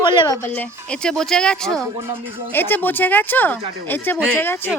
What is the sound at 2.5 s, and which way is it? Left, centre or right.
Speech, centre.